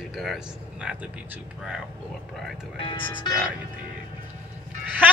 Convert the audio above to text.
You guys not to be too proud or pride to like and subscribe, you dig?